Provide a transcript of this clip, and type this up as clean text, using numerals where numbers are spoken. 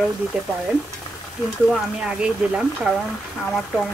দিতে পারেন, কিন্তু আমি আগেই দিলাম কারণ আমার টমেটো।